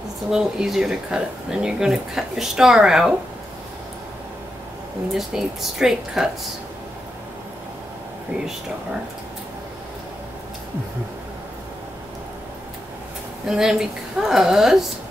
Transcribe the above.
It's a little easier to cut it. And then you're going to cut your star out. You just need straight cuts for your star. And then because